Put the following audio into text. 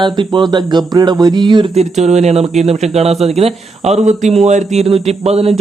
ഇപ്പോഴത്തെ ഗബ്രിയുടെ വലിയൊരു തിരിച്ചുവരവ് തന്നെയാണ് നമുക്ക് ഈ നിമിഷം കാണാൻ സാധിക്കുന്നത്. 63,215.